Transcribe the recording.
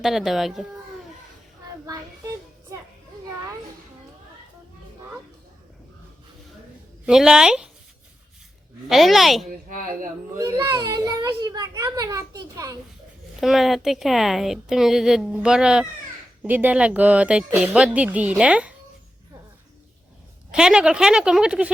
তারা দাও আগে। নিলয়, হ্যাঁ, নিলয়। তোমার হাতে খায়। তুমি যদি বড় দিদা লাগো তাইতে বড় দিদি না। খায় না কর, খায় না কর, মুখে।